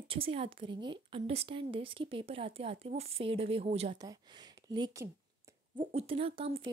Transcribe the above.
अच्छे से याद करेंगे, अंडरस्टैंड this कि पेपर आते आते वो फेड अवे हो जाता है, लेकिन वो उतना कम।